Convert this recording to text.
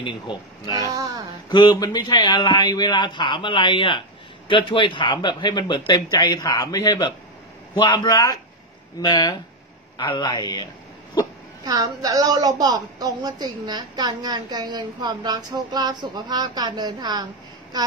16นะ คือมันไม่ใช่อะไรเวลาถามอะไรอ่ะ ก็ช่วยถามแบบให้มันเหมือนเต็มใจถามไม่ใช่แบบความรักนะ อะไรอ่ะ ถามเราบอกตรงว่าจริงนะ การงานการเงินความรักโชคลาภสุขภาพการเดินทางการ